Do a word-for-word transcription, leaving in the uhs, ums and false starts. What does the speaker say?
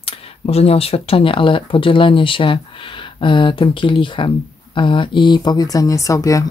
może nie oświadczenie, ale podzielenie się tym kielichem i powiedzenie sobie,